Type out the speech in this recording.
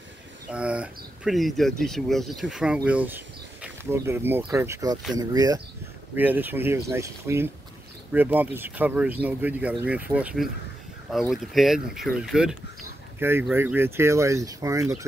Pretty decent wheels. The two front wheels, a little bit of more curb scuff than the rear. Rear, this one here is nice and clean. Rear bumper's cover is no good. You got a reinforcement with the pad. I'm sure it's good. Okay, right rear taillight is fine. Looks